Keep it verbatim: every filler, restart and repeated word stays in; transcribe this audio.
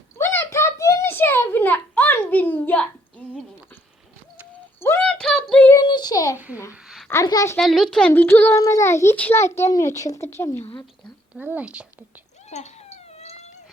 Bunun tatlı yeni şerefine on bin ya. Bunun tatlı yeni şerefine. Arkadaşlar lütfen videolarıma da hiç like gelmiyor. Çıldıracağım ya abi lan. Vallahi çıldıracağım. Bak.